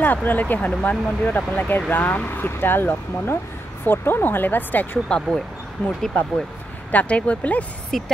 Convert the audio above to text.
আপোনালোকে হনুমান মন্দিৰত আপোনালোকে ৰাম, সীতা, লক্ষ্মণৰ ফটো নহ'লে বা ষ্টেচু পাবই, মূৰ্তি পাবই। তাতে গৈ পেলাই সীতা।